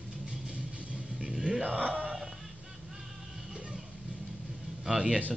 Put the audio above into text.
No. Oh, yes.